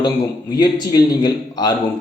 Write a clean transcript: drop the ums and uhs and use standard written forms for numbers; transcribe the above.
தொடங்கும் முயற்சியில் நீங்கள் ஆர்வம்.